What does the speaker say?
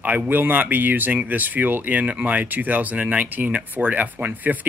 I will not be using this fuel in my 2019 Ford F-150.